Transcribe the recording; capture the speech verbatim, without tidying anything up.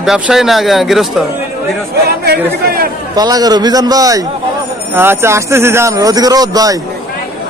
ব্যবসায়ী না গৃহস্থ? পালা করো মিজান ভাই। আচ্ছা আসতেছি, যান ওদিকে রোদ ভাই।